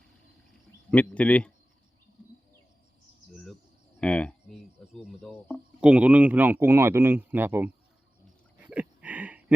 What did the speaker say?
มิดทีลี เดือลึก เออ มีอาซูมมาโต กุ้งตัวหนึ่งพี่น้องกุ้งน้อยตัวหนึ่งนะครับผม